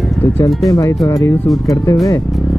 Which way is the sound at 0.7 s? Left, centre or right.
Left.